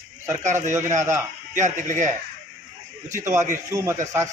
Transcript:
ಸರ್ಕಾರದ ಯೋಜನೆಯಾದ ವಿದ್ಯಾರ್ಥಿಗಳಿಗೆ ಉಚಿತವಾಗಿ ಶೂ ಮತ್ತು ಸಾಕ್ಸ್.